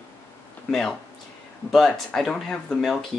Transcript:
Mail. But I don't have the mail key.